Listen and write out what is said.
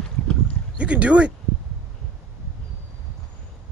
You can do it.